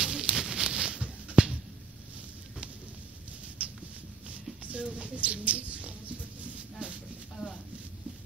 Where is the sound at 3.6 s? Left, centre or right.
Right.